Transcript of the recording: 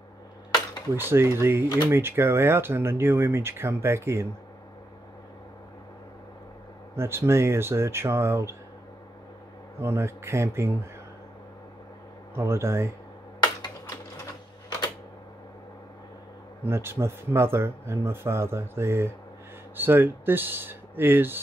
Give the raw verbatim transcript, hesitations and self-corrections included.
We see the image go out and a new image come back in. That's me as a child on a camping holiday. And that's my mother and my father there. So this is